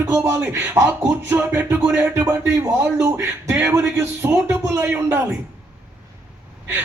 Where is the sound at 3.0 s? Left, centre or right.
Right.